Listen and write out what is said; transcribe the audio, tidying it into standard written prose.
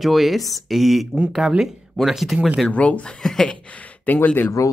Yo es un cable. Bueno, aquí tengo el del Rode. Tengo el del Rode.